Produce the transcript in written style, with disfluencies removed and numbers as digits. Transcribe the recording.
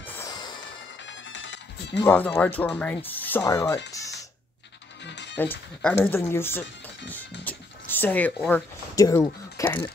You have the right to remain silent. And anything you say or do can